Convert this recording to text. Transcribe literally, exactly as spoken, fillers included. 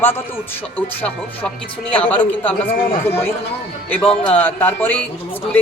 ক্রমাগত উৎস- উৎসাহ সবকিছু নিয়ে আবারও কিন্তু আমরা স্কুলমুখী হই এবং আহ, তারপরেই স্কুলে।